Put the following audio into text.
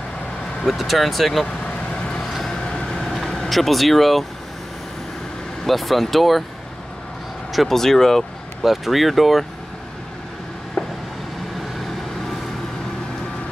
With the turn signal. 000 left front door, 000 left rear door.